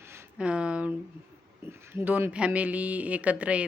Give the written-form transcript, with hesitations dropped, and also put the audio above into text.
दोन फॅमिली एकत्र.